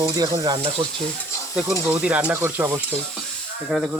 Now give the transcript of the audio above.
বৌদি এখন রান্না করছে, দেখুন বৌদি রান্না করছে অবশ্যই। এখানে দেখুন।